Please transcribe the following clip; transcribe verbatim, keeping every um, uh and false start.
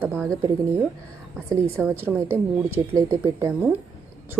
బాగా పెరిగినాయో. అసలు ఈ సంవత్సరం అయితే మూడు చెట్లు అయితే పెట్టాము.